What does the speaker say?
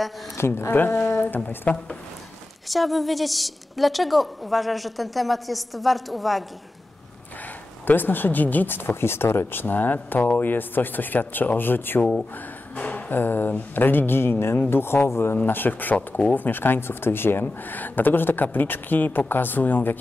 Dzień dobry, witam Państwa. Chciałabym wiedzieć, dlaczego uważasz, że ten temat jest wart uwagi? To jest nasze dziedzictwo historyczne, to jest coś, co świadczy o życiu religijnym, duchowym naszych przodków, mieszkańców tych ziem, dlatego że te kapliczki pokazują, w jaki